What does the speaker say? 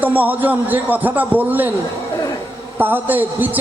মহাজন যে কথাটা বললেন তাহাতে বিচার।